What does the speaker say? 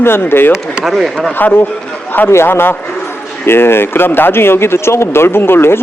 돼요? 하루에 하나. 하루에 하나. 예, 그럼 나중에 여기도 조금 넓은 걸로 해주.